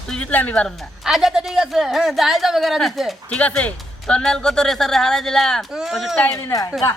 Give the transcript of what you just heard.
তুই জিতলে আমি পারব না। আচ্ছা তো ঠিক আছে, হ্যাঁ যাই যাবে কেনা দিতে। ঠিক আছে, তোর নাল কত রেসার হারাই দিলাম, ওই টাইমই নাই। যা।